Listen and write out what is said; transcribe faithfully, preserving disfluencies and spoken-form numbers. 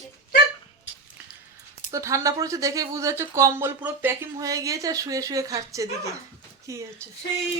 তো ঠান্ডা পড়েছে দেখে বুঝতে পারছো, কম্বল পুরো প্যাকিং হয়ে গিয়েছে আর শুয়ে শুয়ে খাচ্ছে এদিকে। কি আছে সেই।